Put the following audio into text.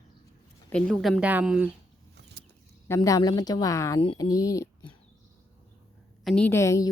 เป็นลูกดำๆดำๆแล้วมันจะหวาน อันนี้แดงอยู่